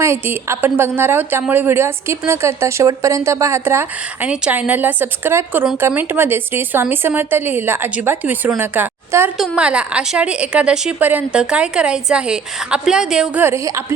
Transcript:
माहिती आपण बघणार आहोत, त्यामुळे व्हिडिओ स्किप न करता शेवटपर्यंत पाहत राहा आणि चॅनलला सबस्क्राईब करून कमेंटमध्ये श्री स्वामी समर्थ लिहायला अजिबात विसरू नका. तर तुम्हाला आषाढी एकादशीपर्यंत काय करायचं आहे? आपल्या देवघर हे आपल्या